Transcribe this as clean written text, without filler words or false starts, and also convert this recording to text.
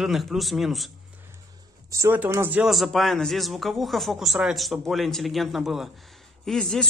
Жирных плюс-минус. Все это у нас дело запаяно. Здесь звуковуха Focusrite, чтобы более интеллигентно было. И здесь